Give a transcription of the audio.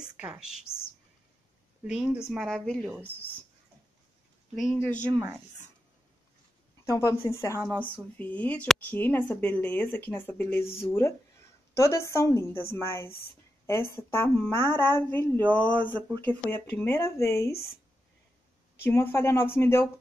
Cachos. Lindos, maravilhosos. Lindos demais. Então, vamos encerrar nosso vídeo aqui nessa beleza, aqui nessa belezura. Todas são lindas, mas essa tá maravilhosa, porque foi a primeira vez que uma Phalaenopsis me deu